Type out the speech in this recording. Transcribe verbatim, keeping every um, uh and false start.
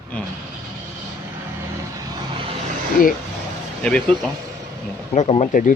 อืม อี อย่าไปฝึกเนาะ แล้วก็มันจะอยู่